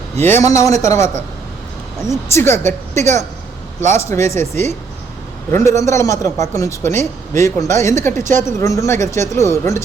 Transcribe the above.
ఏమన్నామనే తర్వాత మంచిగా గట్టిగా ప్లాస్టర్ వేసేసి రెండు రంధ్రాలు మాత్రం పక్కన ఉంచుకొని వేయకుండా, ఎందుకంటే చేతులు రెండు ఉన్నాయి కదా చేతులు, రెండు.